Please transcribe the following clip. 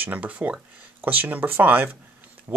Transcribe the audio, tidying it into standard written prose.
Number 4. Question number 5.